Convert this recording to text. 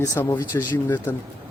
Niesamowicie zimny ten.